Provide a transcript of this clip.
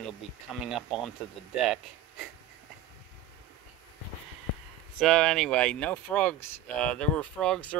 It'll be coming up onto the deck. So anyway, no frogs. There were frogs.